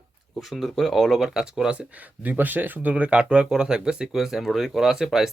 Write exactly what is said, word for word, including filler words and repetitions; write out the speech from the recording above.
খুব সুন্দর করে অল ওভার কাজ করা আছে। দুই পাশে সুন্দর করে কাটওয়ার্ক করা থাকবে, সিকোয়েন্স এমব্রয়ডারি করা আছে। প্রাইস।